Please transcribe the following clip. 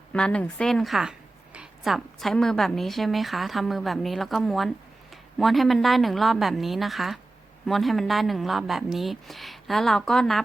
มาหนึ่งเส้นค่ะ จับใช้มือแบบนี้ใช่ไหมคะทำมือแบบนี้แล้วก็ม้วน ม้วนให้มันได้หนึ่งรอบแบบนี้นะคะ ม้วนให้มันได้หนึ่งรอบแบบนี้ แล้วเราก็นับ